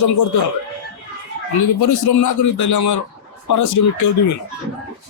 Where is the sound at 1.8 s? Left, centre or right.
Left.